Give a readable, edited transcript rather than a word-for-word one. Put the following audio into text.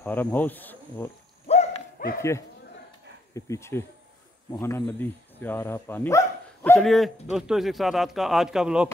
Farm house और देखिए ये पीछे मोहाना नदी से आ रहा पानी। तो चलिए दोस्तों, इसके साथ आज का व्लॉग।